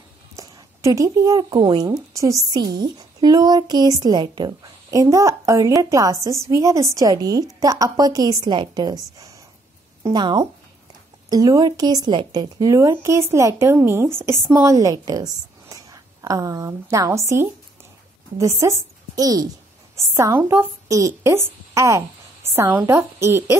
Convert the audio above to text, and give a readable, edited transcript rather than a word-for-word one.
Today we are going to see lowercase letter. In the earlier classes we have studied the uppercase letters. Now lowercase letter. Lowercase letter means small letters. Now see, this is A. Sound of A is A. Sound of A is